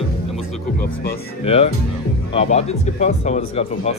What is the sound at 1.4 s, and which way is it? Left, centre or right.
Speech, centre.